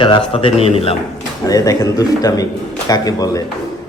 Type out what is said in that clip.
রাস্তাতে নিয়ে নিলাম। আর এই দেখেন দুষ্টামি কাকে বলে।